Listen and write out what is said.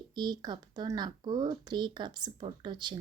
ఈ కప్తో నాకు 3 కప్స్ పొట్టు వచ్చింది.